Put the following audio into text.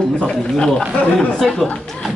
50年嘅喎，你哋唔識喎。